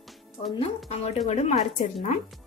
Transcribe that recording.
ഒന്ന് അങ്ങോട്ടും ഇങ്ങോട്ടും മറിച്ചിടണം.